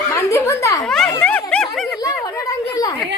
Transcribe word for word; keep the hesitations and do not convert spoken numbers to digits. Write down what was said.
ಮಂದಿ ಮುಂದ ಹಂಗಿಲ್ಲ, ಓಡಾಡಂಗಿಲ್ಲ.